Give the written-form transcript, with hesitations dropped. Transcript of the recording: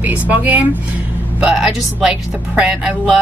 Baseball game, but I just liked the print. I love